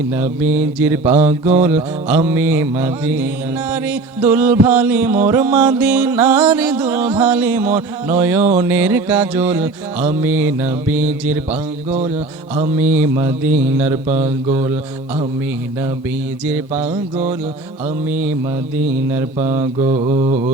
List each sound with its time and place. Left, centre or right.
0.1 s music: centre
11.9 s mantra: right
12.7 s music: centre
16.5 s music: centre
18.1 s music: centre
19.9 s mantra: right